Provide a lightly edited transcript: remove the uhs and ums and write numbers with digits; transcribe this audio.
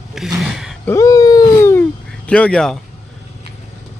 क्या हो गया?